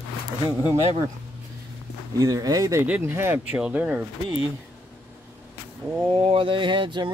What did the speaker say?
Whomever, either A, they didn't have children, or B, or they had some